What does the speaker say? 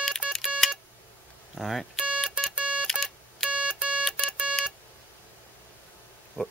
Alright.